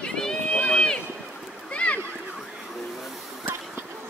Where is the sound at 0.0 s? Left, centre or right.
Centre.